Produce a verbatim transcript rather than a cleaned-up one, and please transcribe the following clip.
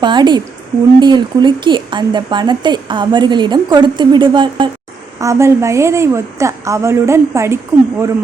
பாடி உண்டியல் குலுக்கி அந்த பணத்தை அவர்களிடம் கொடுத்து விடுவாள். அவள் வயதை ஒத்த அவளுடன் படிக்கும் ஒரு.